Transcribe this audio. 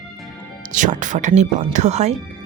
ছটফটানি বন্ধ হয়।